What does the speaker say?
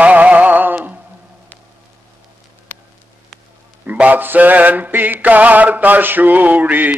Bat zen pikarta xuri.